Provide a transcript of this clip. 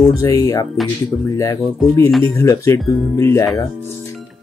है ये आपको यूट्यूब पर मिल जाएगा और कोई भी इलीगल वेबसाइट पर भी मिल जाएगा।